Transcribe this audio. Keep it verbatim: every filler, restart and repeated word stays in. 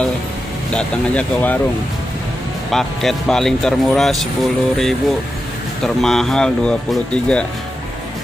Datang aja ke warung. Paket paling termurah sepuluh ribu, termahal dua puluh tiga.